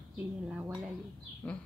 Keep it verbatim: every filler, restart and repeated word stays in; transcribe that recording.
Y el agua le ayuda.